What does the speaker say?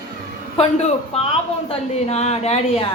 పండు పాపం తల్లి నా డాడీయా.